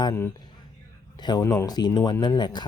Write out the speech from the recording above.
าน แถวหนองสีนวลนั่นแหละค่ะ